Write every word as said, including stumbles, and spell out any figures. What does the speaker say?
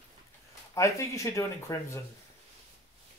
I think you should do it in crimson.